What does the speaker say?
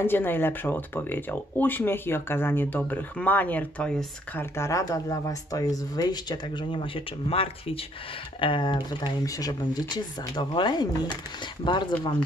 Będzie najlepszą odpowiedzią. Uśmiech i okazanie dobrych manier to jest karta rada dla Was, to jest wyjście, także nie ma się czym martwić. Wydaje mi się, że będziecie zadowoleni. Bardzo Wam